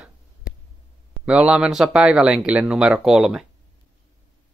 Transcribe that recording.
Me ollaan menossa päivälenkille numero 3.